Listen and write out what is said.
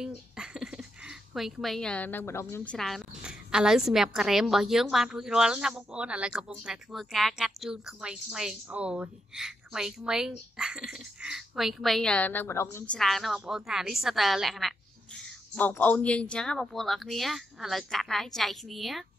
ក្មេងៗនៅម្ដុំខ្ញុំច្រើនឥឡូវសម្រាប់ការ៉េមរបស់យើងបានរួចរាល់ណាបងប្អូនឥឡូវកំពុងតែធ្វើការកាត់ជូនក្មេងៗអូយក្មេងៗក្មេងៗនៅម្ដុំខ្ញុំច្រើនណាបងប្អូនថានេះសុទ្ធតែលក្ខណៈបងប្អូនយើងអញ្ចឹងបងប្អូនអរគ្នាឥឡូវកាត់ហើយចែកគ្នា។